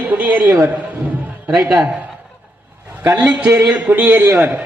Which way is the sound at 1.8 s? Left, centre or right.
Right.